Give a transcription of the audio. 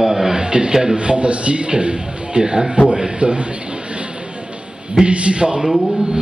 Quelqu'un de fantastique, qui est un poète, Billy Farlow.